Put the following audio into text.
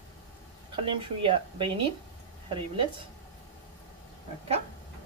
خليهم شوية باينين حريبلات هكا.